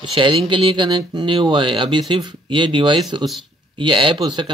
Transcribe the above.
Sharing के लिए connect नहीं हुआ है, अभी सिर्फ ये डिवाइस उस ये ऐप उससे।